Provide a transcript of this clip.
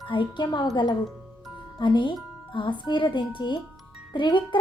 ఐక్యమవగలవు అని ఆశీర్వదించి.